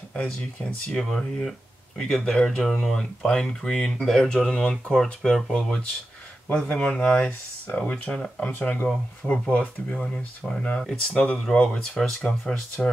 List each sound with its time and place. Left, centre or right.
0.1 s speech: centre
0.8 s speech: centre